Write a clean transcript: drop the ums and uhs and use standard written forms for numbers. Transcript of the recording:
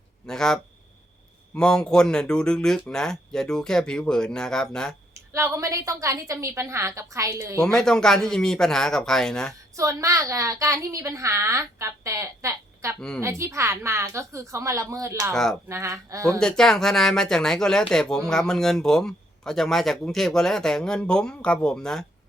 นะครับ มองคนน่ะดูลึกๆนะ อย่าดูแค่ผิวเผินนะครับนะ เราก็ไม่ได้ต้องการที่จะมีปัญหากับใครเลย ผมไม่ต้องการที่จะมีปัญหากับใครนะ ส่วนมากอ่ะการที่มีปัญหากับแต่กับ ไอ้ที่ผ่านมาก็คือเขามาละเมิดเรา ครับ นะคะเออ ผมจะจ้างทนายมาจากไหนก็แล้วแต่ผมครับ มันเงินผมเขาจะมาจากกรุงเทพก็แล้วแต่เงินผมครับผมนะ